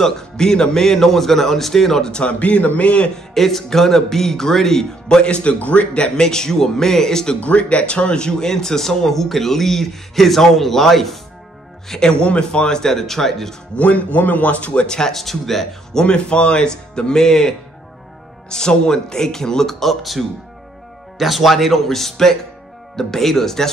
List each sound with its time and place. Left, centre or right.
0.0 s a man's voice: centre
2.3 s a man's voice: left
3.3 s a man's voice: centre
5.0 s speech: left
6.2 s a man's voice: centre
7.3 s a man's voice: left; by 11.1 s centre
11.9 s a man's voice: centre
13.7 s a man's voice: left
14.9 s a man's voice: centre
15.1 s a man's voice: centre